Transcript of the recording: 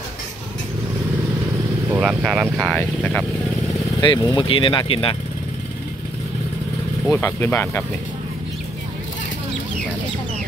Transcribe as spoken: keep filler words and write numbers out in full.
โอ้ร้านค้าร้านขายนะครับ เฮ้ยหมูเมื่อกี้เนี่ยน่ากินนะ โอ้ยผักพื้นบ้านครับนี่